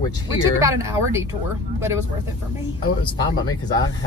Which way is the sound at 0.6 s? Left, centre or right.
Centre.